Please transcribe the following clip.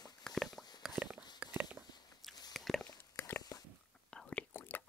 Karma, karma, karma, karma, karma. Aurícula,